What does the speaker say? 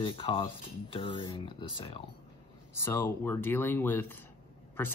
It cost during the sale? So we're dealing with